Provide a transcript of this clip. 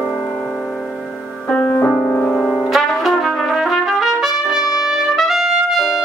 (no speech)